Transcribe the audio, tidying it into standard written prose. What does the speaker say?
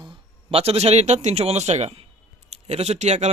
বাচ্চাদের শাড়ি এটা 350 টাকা। এটা হচ্ছে টিয়া কালার।